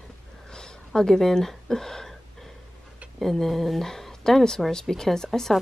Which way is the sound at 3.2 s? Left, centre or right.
Centre.